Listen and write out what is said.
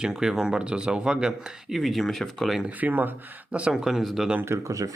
Dziękuję Wam bardzo za uwagę i widzimy się w kolejnych filmach. Na sam koniec dodam tylko, że